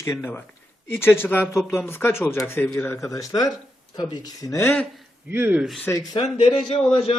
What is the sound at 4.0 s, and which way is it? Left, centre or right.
Speech, left.